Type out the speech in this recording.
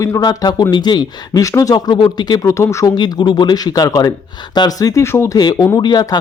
রবীন্দ্রনাথ ঠাকুর নিজেই বিষ্ণু চক্রবর্তীকে প্রথম সঙ্গীত গুরু বলে স্বীকার করেন। তার স্মৃতিসৌধে অনুরিয়া।